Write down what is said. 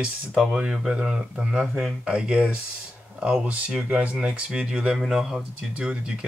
This is a W, better than nothing, I guess. I will see you guys in the next video. Let me know how did you do. Did you get